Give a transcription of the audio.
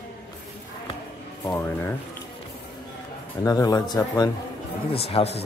Foreigner. Another Led Zeppelin. I think this house is